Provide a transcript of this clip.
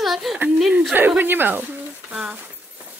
Like ninja. Open your mouth. Ah.